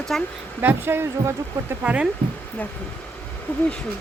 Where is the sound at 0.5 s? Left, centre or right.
Right.